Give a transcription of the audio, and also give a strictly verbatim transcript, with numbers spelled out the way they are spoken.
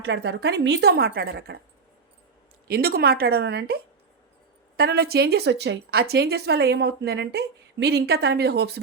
మాట్లాడతారు. కానీ మీతో మాట్లాడరు అక్కడ. ఎందుకు మాట్లాడరు అని అంటే తనలో చేంజెస్ వచ్చాయి. ఆ చేంజెస్ వల్ల ఏమవుతుంది అని అంటే మీరు ఇంకా తన మీద హోప్స్.